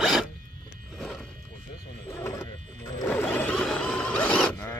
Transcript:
Well, this one is 9.